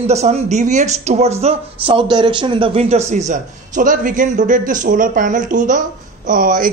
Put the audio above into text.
The sun deviates towards the south direction in the winter season, so that we can rotate the solar panel to the